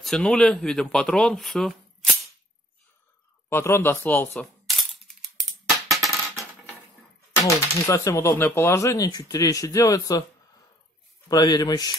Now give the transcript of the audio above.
Тянули, видим патрон, все. Патрон дослался. Ну, не совсем удобное положение, чуть резче делается. Проверим еще.